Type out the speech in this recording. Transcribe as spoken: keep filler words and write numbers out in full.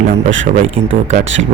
আমরা সবাই কিন্তু কাঠ শিল্প।